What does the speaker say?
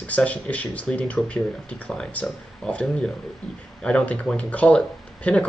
Succession issues, leading to a period of decline. So often, I don't think one can call it the pinnacle.